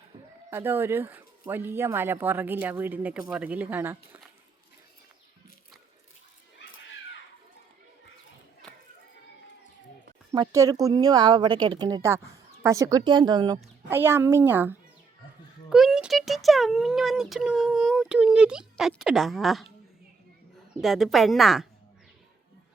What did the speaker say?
അതോ ഒരു വലിയ മല പുറകില, വീടിന്റെയൊക്കെ പുറകിൽ കാണാം. മറ്റൊരു കുഞ്ഞു വാവ ഇവിടെ കിടക്കുന്നുട്ടാ. പശുക്കുട്ടിയാന്ന് തോന്നുന്നു. അയ്യ അമ്മിഞ്ഞാ, കുഞ്ഞിച്ചുട്ടിച്ച അമ്മിഞ്ഞ വന്നിട്ടുണ്ടു. ചുഞ്ഞരി അച്ചടാ, ഇതത് പെണ്ണാ.